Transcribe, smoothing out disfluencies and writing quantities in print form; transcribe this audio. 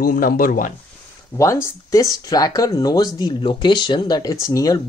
Room number 1. Once this tracker knows the location that it's near